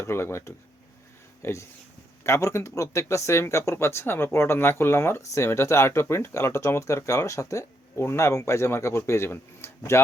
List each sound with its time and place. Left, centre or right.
0.0 s speech: left